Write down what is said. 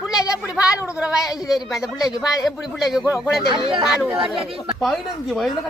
பிள்ளைக்கு எப்படி பால் கொடுக்குற வயசு தெரியுமா? அந்த பிள்ளைக்கு பால் எப்படி, பிள்ளைக்கு குழந்தைக்கு பால் கொடுக்குறது? 15 வயதுல.